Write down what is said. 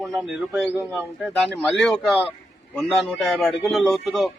నిరుపయోగంగా ఉంటే దాన్ని మళ్ళీ ఒక 100-150 అడుగుల లోతులో.